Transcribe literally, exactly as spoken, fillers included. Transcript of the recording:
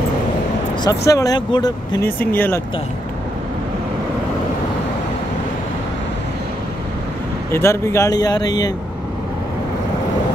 सबसे बढ़िया good finishing ये लगता है। इधर भी गाड़ी आ रही है।